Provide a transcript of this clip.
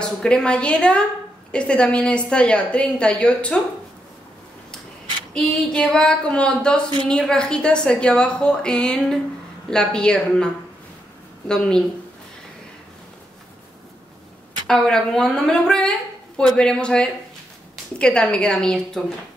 Su cremallera, este también es talla 38 y lleva como dos mini rajitas aquí abajo en la pierna, dos mini. Ahora, cuando me lo pruebe, pues veremos a ver qué tal me queda a mí esto.